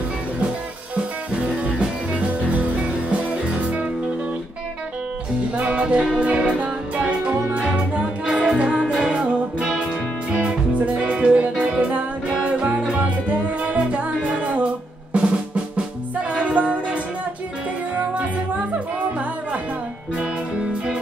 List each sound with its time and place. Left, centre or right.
0.9 s music: right
5.6 s music: right
20.2 s music: centre